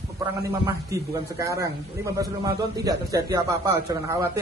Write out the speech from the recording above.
Peperangan Imam Mahdi bukan sekarang. 15 Ramadan tidak terjadi apa-apa, jangan khawatir.